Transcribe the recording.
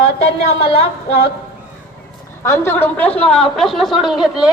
त्यांनी आम्हाला आमच्याकडून प्रश्न प्रश्न सोडून घेतले.